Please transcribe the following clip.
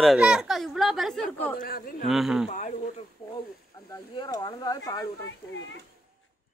இருக்காது, இவ்வளவு பெருசு இருக்கும். பால் ஊட்டுறதுக்கு போகும். அந்த ஈரம் வளர்ந்தாலே பால் ஊட்டுறதுக்கு போகும்.